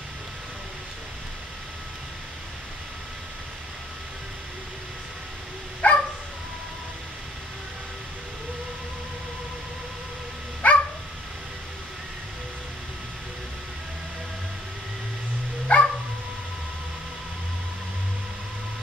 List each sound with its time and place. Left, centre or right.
5.8 s dog: left
10.6 s dog: left
15.7 s dog: left